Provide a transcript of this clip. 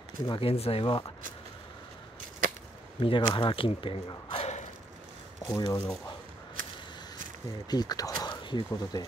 今現在は弥陀ヶ原近辺が紅葉のピークということで。